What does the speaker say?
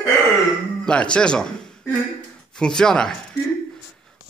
Dai, acceso. Funziona.